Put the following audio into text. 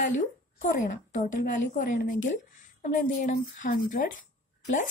Value കുറയണം. Total value കുറയണമെങ്കിൽ നമ്മൾ എന്ത് ചെയ്യണം? 100 പ്ലസ്.